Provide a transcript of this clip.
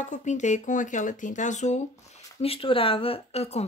Que eu pintei com aquela tinta azul misturada com